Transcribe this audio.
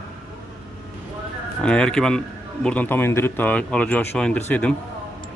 Yani eğer ki ben buradan tam indirip de aracı aşağı indirseydim.